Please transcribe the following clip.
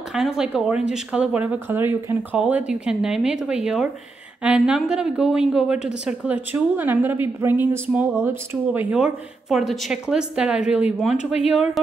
Kind of like an orangish color, whatever color you can call it, you can name it over here. And now I'm gonna be going over to the circular tool, and I'm gonna be bringing a small ellipse tool over here for the checklist that I really want over here.